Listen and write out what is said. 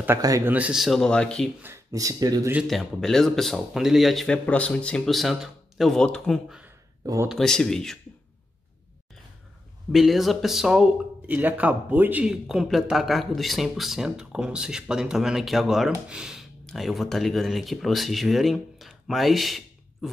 Tá carregando esse celular aqui nesse período de tempo, beleza, pessoal? Quando ele já estiver próximo de 100%, eu volto com esse vídeo. Beleza, pessoal? Ele acabou de completar a carga dos 100%, como vocês podem estar vendo aqui agora. Aí eu vou estar ligando ele aqui para vocês verem. Mas